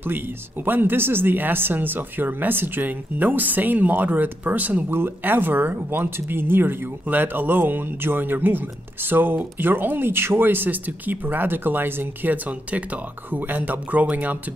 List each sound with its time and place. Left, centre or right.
0.0 s speech: right
4.8 s speech: right